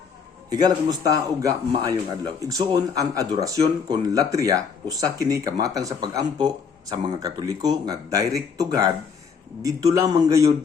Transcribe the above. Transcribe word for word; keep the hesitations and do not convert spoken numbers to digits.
Higala, kumusta ug maayong adlaw. Igsuon, ang adorasyon kon latria usa kini kamatang sa pagampo sa mga Katoliko nga direct to God didto lamang gayud.